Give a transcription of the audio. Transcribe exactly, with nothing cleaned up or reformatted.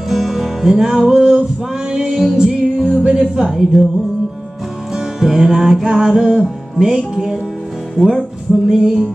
then I will find you. But if I don't, then I gotta make it work for me.